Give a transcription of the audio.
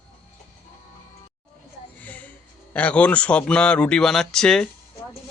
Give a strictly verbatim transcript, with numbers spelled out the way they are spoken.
এখন স্বপ্না রুটি বানাচ্ছে।